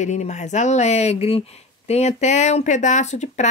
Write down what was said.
Mais alegre. Tem até um pedaço de prata.